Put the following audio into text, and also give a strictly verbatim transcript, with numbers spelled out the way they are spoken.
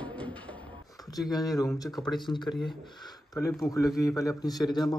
पुज्जी गया जी रूम च, कपड़े चेंज करिए। पैह्लें भुक्ख लग्गी, पैह्लें अपनी सवेरे।